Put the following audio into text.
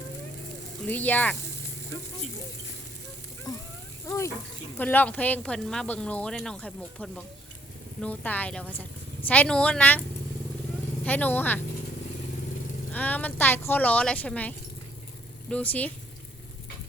หรือย่าง อุ้ย เพิ่นร้องเพลง เพิ่นมาเบิ่งหนูได้น้องไข่มุก เพิ่นบอกหนูตายแล้วว่าซั่น ใช้หนูนาง ใช้หนูค่ะ มันตายคอล้อแล้วใช่ไหม ดูสิ